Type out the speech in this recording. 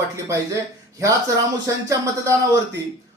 वाटली पाहिजे. ह्याच रामोशांच्या मतदानावरती.